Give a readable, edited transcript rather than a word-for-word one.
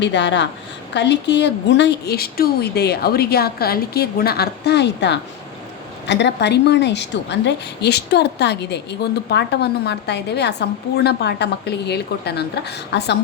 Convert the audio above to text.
ಇದ್ದಾರಾ, ಕಲಿಕೆಯ ಗುಣ ಎಷ್ಟು ಇದೆ, ಅವರಿಗೆ ಆ ಕಲಿಕೆಯ ಗುಣ ಅರ್ಥ ಆಯಿತಾ, ಅದರ ಪರಿಮಾಣ ಎಷ್ಟು, ಅಂದರೆ ಎಷ್ಟು ಅರ್ಥ ಆಗಿದೆ. ಈಗ ಒಂದು ಪಾಠವನ್ನು ಮಾಡ್ತಾ ಇದ್ದೇವೆ, ಆ ಸಂಪೂರ್ಣ ಪಾಠ ಮಕ್ಕಳಿಗೆ ಹೇಳಿಕೊಟ್ಟ ನಂತರ ಆ.